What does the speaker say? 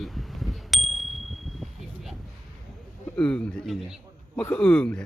อึ่งแท้อีนี่ มันคืออึ่งแท้